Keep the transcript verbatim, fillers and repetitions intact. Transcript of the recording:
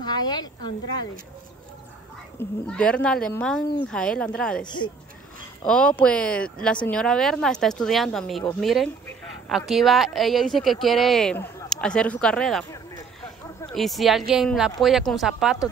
Jael Andrade. Berna Alemán Jael Andrade. Sí. Oh, pues la señora Berna está estudiando, amigos. Miren, aquí va, ella dice que quiere hacer su carrera. Y si alguien la apoya con zapatos.